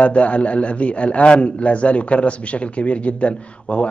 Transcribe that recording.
الذي الآن لا زال يكرس بشكل كبير جدا، وهو.